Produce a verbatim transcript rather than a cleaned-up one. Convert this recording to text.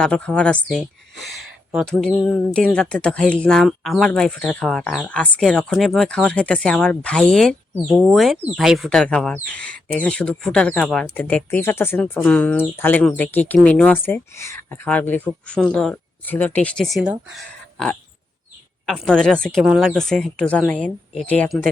আরও খাবার আছে। প্রথম দিন দিন রাতে তো খাইলাম আমার ভাই ফুটার খাবার, আর আজকে রখনের খাবার খাইতেছে আমার ভাইয়ের বউয়ের ভাই ফুটার খাবার। দেখছেন শুধু ফুটার খাবার, তো দেখতেই পাচ্ছেন থালের মধ্যে কী কী মেনু আছে। আর খাবারগুলি খুব সুন্দর ছিল, টেস্টি ছিল। আর আপনাদের কাছে কেমন লাগতেছে একটু জানাইন, এটাই আপনাদের।